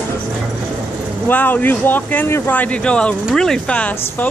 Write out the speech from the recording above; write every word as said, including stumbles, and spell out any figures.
Wow, you walk in, you ride, you go out really fast, folks.